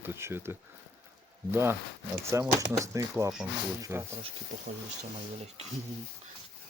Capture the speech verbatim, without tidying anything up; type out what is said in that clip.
Точити. Да, а це мощностний клапан виходить. Трошки похоже, ще має великий.